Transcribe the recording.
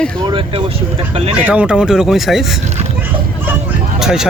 এটাও মোটামুটি ওরকমই সাইজ, 6।